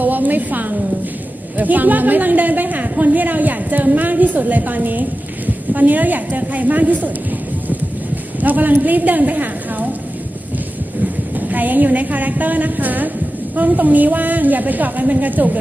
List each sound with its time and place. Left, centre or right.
0.0 s a woman's voice: right
8.4 s a woman's voice: right
11.3 s a woman's voice: right